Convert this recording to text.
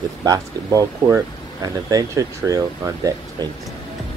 with basketball court and adventure trail on deck 20.